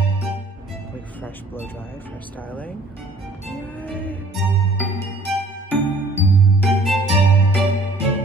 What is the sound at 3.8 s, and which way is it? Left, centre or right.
Music, left.